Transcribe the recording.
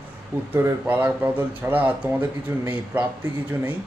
উত্তরের পালা বদল ছাড়া আর তোমাদের কিছু নেই, প্রাপ্তি কিছু নেই।